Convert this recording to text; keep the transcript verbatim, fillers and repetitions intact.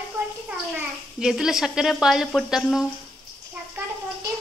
போட்டு தாங்க. எதில் சர்க்கரை பால் போட்டு தரணும்? சக்கரை போட்டு.